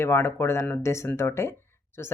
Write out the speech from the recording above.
వాడకూడదన్న ఉద్దేశంతో. చూసారు.